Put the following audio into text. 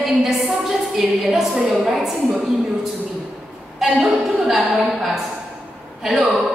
In the subject area, that's where you're writing your email to me. And don't do know the annoying part. Hello?